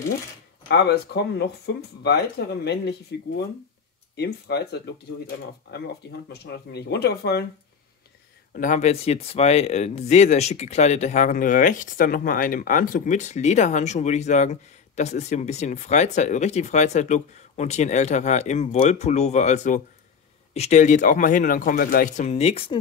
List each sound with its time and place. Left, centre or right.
0.7 s speech: left
6.2 s speech: left
8.5 s speech: left